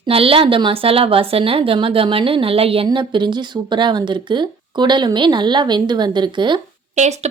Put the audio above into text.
நல்லா அந்த மசாலா வாசனை கம கமன்னு நல்லா எண்ணெய் பிரிஞ்சு சூப்பராக வந்திருக்கு. குடலுமே நல்லா வெந்து வந்திருக்கு. டேஸ்ட்.